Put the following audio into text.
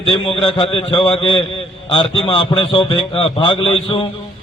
દેવમોગરા ખાતે 6 વાગે આરતીમાં આપણે સૌ ભાગ લઈશું.